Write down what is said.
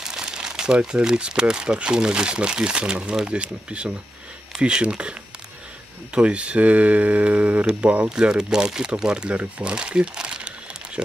Сайт AliExpress. Так, что у нас здесь написано? У нас здесь написано fishing, то есть для рыбалки, товар для рыбалки.